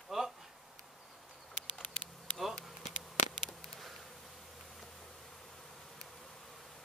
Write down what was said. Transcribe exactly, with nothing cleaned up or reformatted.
Oh. Oh.